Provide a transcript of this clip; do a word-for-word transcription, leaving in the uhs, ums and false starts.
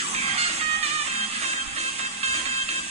(no speech)